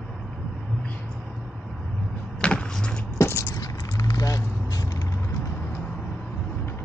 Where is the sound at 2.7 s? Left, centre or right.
Centre.